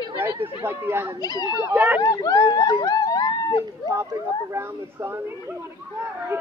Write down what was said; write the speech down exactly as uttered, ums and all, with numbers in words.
Right? This is like the end, and you can see all these amazing things popping up around the sun.